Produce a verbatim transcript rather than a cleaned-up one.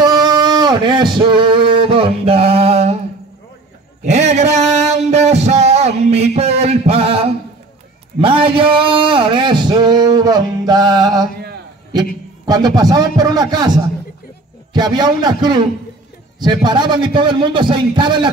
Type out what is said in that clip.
Es su bondad, qué grandes son mi culpa, mayor es su bondad. Y cuando pasaban por una casa que había una cruz, se paraban y todo el mundo se hincaba en la